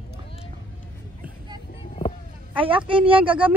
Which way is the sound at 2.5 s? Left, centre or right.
Centre.